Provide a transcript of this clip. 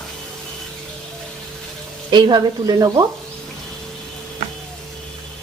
এইভাবে তুলে নেব।